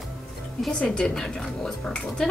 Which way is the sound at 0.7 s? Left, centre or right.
Centre.